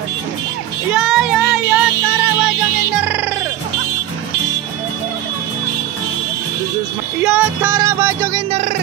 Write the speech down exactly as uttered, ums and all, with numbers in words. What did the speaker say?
Yo yo yo Tara Bhai Joginder. Yo Tara Bhai Joginder.